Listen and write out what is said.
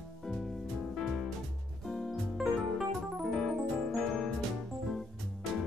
(no speech)